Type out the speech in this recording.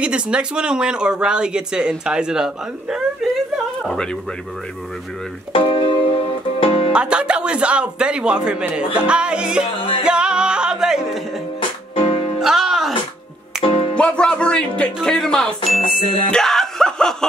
Get this next one and win, or Riley gets it and ties it up. I'm nervous. We're ready, we're ready, we're ready, we're ready, we're ready. I thought that was Fetty Wap for a minute. Yeah, baby. Ah! What robbery? K the mouse. No!